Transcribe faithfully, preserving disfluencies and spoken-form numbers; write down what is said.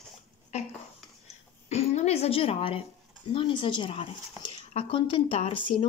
Ecco, non esagerare, non esagerare, accontentarsi, non